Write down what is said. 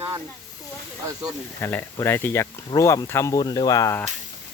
นั่นแหละ ผู้ใดที่อยากร่วมทำบุญหรือว่า